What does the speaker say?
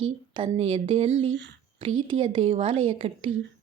ತನ್ನ ಎದೆಯಲ್ಲಿ ಪ್ರೀತಿಯ ದೇವಾಲಯ ಕಟ್ಟಿ.